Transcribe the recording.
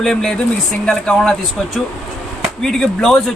ఏం లేదు, మీకు సింగిల్ కావాలన్నా తీసుకోవచ్చు. వీటికి బ్లౌజ్.